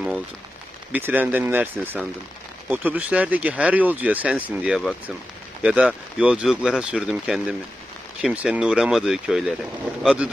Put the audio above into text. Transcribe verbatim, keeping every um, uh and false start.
Oldu. Bir trenden inersin sandım. Otobüslerdeki her yolcuya sensin diye baktım. Ya da yolculuklara sürdüm kendimi. Kimsenin uğramadığı köylere. Adı